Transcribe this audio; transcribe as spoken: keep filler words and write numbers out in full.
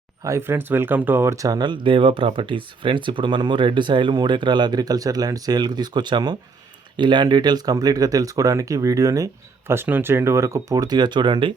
Hi friends, welcome to our channel Deva Properties. Friends, ఇప్పుడు మనము red soil మూడు ఎకరాల అగ్రికల్చర్ ల్యాండ్ సేల్కి తీసుకొచ్చాము. ఈ ల్యాండ్ డీటెయిల్స్ కంప్లీట్గా తెలుసుకోవడానికి వీడియోని ఫస్ట్ నుంచి ఎండ్ వరకు పూర్తిగా చూడండి.